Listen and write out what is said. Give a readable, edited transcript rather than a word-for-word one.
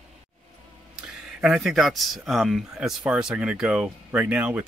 And I think that's as far as I'm going to go right now with